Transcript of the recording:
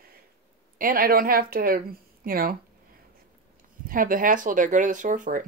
And I don't have to, you know, have the hassle to go to the store for it.